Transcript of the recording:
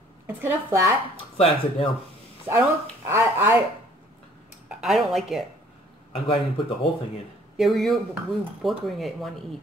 It's kind of flat. Flattens it down. So I don't like it. I'm glad you didn't put the whole thing in. Yeah, we both were gonna get one each.